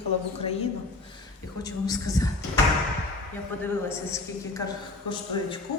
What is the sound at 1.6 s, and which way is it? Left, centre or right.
Speech, centre.